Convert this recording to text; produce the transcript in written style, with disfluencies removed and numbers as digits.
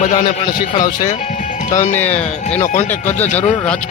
બધાને પણ શીખડાવશે. તમને એનો કોન્ટેક્ટ કરજો જરૂર.